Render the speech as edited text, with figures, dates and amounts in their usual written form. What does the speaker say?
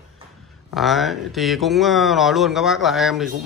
Đấy, thì cũng nói luôn các bác là em thì cũng.